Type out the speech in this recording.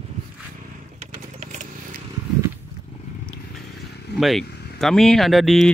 Baik, kami ada di